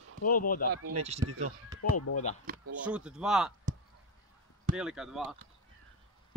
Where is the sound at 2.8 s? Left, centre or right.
Centre.